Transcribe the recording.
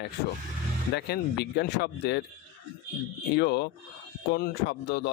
100। দেখেন, বিজ্ঞান শব্দের ইও কোন শব্দ?